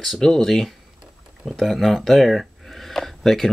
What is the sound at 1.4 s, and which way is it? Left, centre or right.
Speech, centre.